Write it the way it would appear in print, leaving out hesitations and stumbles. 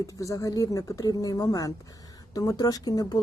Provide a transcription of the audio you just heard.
Взагалі в непотрібний момент. Тому трошки не було.